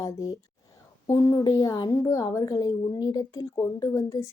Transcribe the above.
உன்னுடைய அன்பு அவர்களை உன்னிடத்தில் கொண்டு வந்து.